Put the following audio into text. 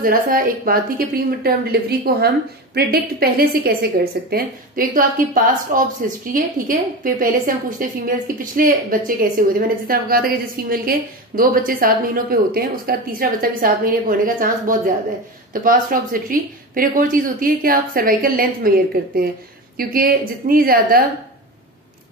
जरा सा एक बात थी कि pre term delivery को हम प्रिडिक्ट पहले से कैसे कर सकते हैं। तो एक तो आपकी past obs history है, ठीक है, फिर पहले से हम पूछते हैं फीमेल्स के पिछले बच्चे कैसे हुए थे। मैंने जिस तरह कहा था कि जिस फीमेल के दो बच्चे 7 महीनों पे होते हैं उसका तीसरा बच्चा भी 7 महीने पे होने का चांस बहुत ज्यादा है, तो past obs history. फिर एक और चीज होती है कि आप cervical length major करते हैं, क्योंकि जितनी ज्यादा